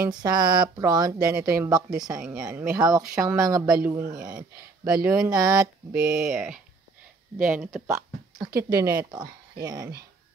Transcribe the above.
Sa front, then ito yung back design yan. May hawak siyang mga balloon yan. Balloon at bear. Then, ito pa. Ang cute din ito. Yan.